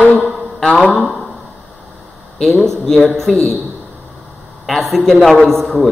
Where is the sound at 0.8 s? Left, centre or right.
Centre.